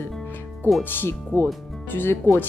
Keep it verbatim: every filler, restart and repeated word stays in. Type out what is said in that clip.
过气过，就是过。